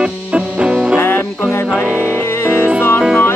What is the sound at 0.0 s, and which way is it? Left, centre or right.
Music, centre.